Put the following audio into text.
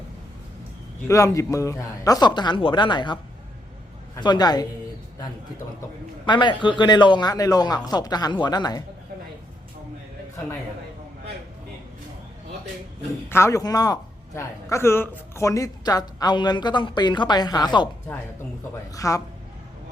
เอื้อมหยิบมือ ใช่ แล้วศพจะหันหัวไปด้านไหนครับ หัน ส่วนใหญ่ ไปด้านทิศตะวันตก ไม่คือในโรงอะในโรงอะศพจะหันหัวด้านไหน ข้างในอ่ะ เท้าอยู่ข้างนอก ใช่ ก็คือคนที่จะเอาเงินก็ต้องปีนเข้าไปหาศพ ใช่ครับต้องมุดเข้าไป ครับ